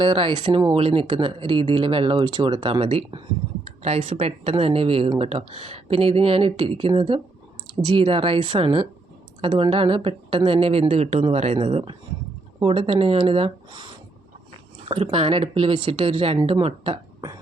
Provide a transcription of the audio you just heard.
റൈസിന് മുകളിൽ നിൽക്കുന്ന രീതിയിൽ വെള്ളം ഒഴിച്ച് കൊടുത്താൽ മതി. റൈസ് പെട്ടെന്ന് തന്നെ വേകും കേട്ടോ. പിന്നെ ഇത് ഞാൻ ഇട്ടിരിക്കുന്നത് ജീര റൈസാണ്. അതുകൊണ്ടാണ് പെട്ടെന്ന് തന്നെ വെന്ത് കിട്ടുമെന്ന് പറയുന്നത്. കൂടെ തന്നെ ഞാനിതാ ഒരു പാൻ അടുപ്പിൽ വെച്ചിട്ട് ഒരു 2 മുട്ട.